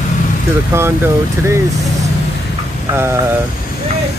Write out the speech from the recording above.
To the condo. Today's